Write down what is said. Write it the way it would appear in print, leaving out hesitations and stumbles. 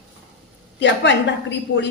ती आपण भाकरी, पोळी.